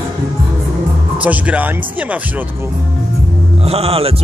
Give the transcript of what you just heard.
Coś gra, nic nie ma w środku. Ale